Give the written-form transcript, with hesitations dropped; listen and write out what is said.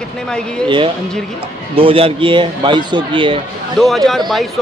कितने में आएगी ये अंजीर की? 2000 की है, 2200 की है। 2000, 2200।